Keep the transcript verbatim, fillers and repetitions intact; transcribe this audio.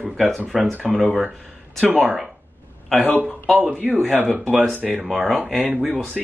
We've got some friends coming over tomorrow. I hope all of you have a blessed day tomorrow, and we will see.